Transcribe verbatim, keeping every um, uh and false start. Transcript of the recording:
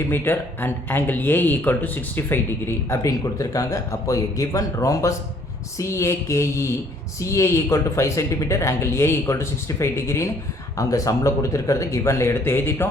Centimeter and angle A equal to sixty five degree அப்படின்னு கொடுத்துருக்காங்க. அப்போ given rhombus C A K E, C A equal to five centimeter, angle A equal to sixty five டிகிரின்னு அங்கே சம்மில் கொடுத்துருக்கிறது கிவனில் எடுத்து எழுதிட்டோம்.